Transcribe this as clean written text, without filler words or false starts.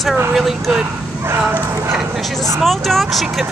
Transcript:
Her a really good pet. Now she's a small dog. She could